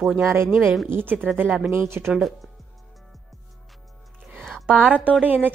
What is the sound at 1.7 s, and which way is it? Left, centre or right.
Speech, right.